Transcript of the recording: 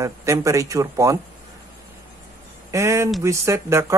temperature font. And we set the